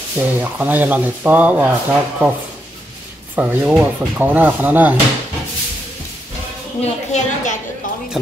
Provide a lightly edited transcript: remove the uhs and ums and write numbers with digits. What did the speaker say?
Ces qhov no yog los ntawm pob uas cov kua fawm yuav ua fawm kauv na qhov no na.